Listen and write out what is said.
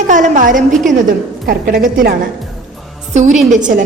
കാലം ആരംഭിക്കുന്നതും കർക്കിടകത്തിലാണ്. സൂര്യന്റെ ചലനം.